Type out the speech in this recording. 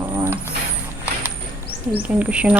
Lagyan ko siya ng